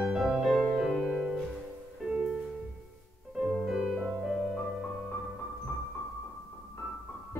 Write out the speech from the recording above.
(no speech)